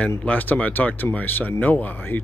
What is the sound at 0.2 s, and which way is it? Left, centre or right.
A man's voice, left.